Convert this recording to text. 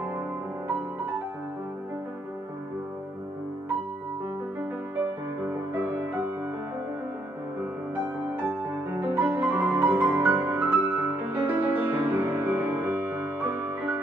(no speech)